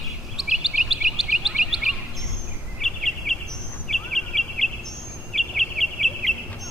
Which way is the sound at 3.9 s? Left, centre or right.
Centre.